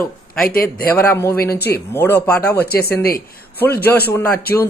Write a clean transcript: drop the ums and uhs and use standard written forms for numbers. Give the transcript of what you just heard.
అయితే దేవరా మూవీ నుంచి మూడో పాట వచ్చేసింది. ఫుల్ జోష్ ఉన్న ట్యూన్.